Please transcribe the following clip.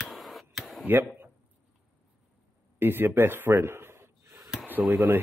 Yep, is your best friend. So we're gonna